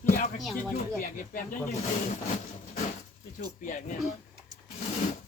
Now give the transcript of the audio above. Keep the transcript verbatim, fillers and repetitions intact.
นี่เอากระทิชชู่เปียกไอ้แป๊บนึงจริงๆทิชชู่เปียกเนี่ย